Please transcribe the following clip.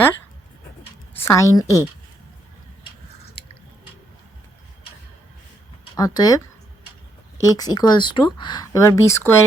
Sine A. অতএব x equals to, এবার B square.